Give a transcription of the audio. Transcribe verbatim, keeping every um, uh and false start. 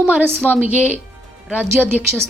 ಕುಮಾರಸ್ವಾಮಿಗೆ ರಾಜ್ಯಾಧ್ಯಕ್ಷ.